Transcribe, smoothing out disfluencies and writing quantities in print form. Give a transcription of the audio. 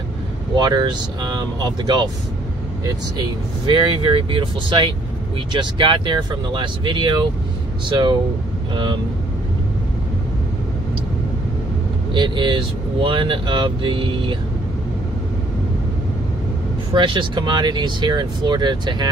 waters of the Gulf. It's a very, very beautiful site. We just got there from the last video, so it is one of the precious commodities here in Florida to have.